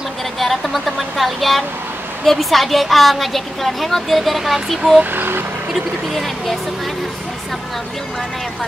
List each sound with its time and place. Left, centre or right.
0.4 s vehicle: centre
2.2 s a woman's voice: centre
5.1 s speech: right
5.7 s a woman's voice: centre